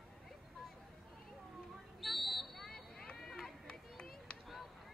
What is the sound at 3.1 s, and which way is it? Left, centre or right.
Run, centre.